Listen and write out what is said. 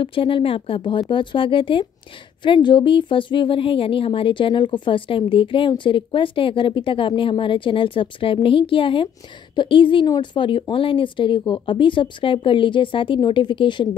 Channel में आपका बहुत बहुत स्वागत है। फ्रेंड, जो भी फर्स्ट व्यूवर हैं यानी हमारे चैनल को फर्स्ट टाइम देख रहे हैं, उनसे रिक्वेस्ट है अगर अभी तक आपने हमारा चैनल सब्सक्राइब नहीं किया है तो easy notes for you online study को अभी सब्सक्राइब कर लीजिए। साथ ही नोटिफिकेशन।